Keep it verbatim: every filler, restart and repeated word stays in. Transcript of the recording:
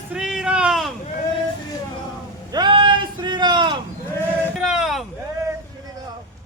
Sriram, Jai Sriram, Sriram.